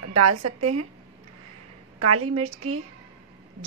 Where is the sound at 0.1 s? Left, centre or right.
Right.